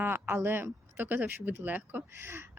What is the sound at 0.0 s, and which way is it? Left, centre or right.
Speech, right.